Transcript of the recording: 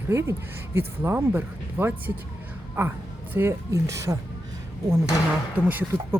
Гривень від Фламберг 20. А, це інша. Он вона, тому що тут по